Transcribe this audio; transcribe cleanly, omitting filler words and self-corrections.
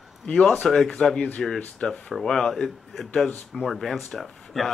You also, because I've used your stuff for a while, it does more advanced stuff. Yeah.